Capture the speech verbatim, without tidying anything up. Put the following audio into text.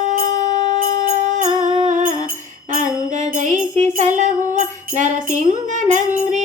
ಅಂಗಗೈಸಿ ಸಲಹುವ ನರಸಿಂಗನಂಗ್ರಿ.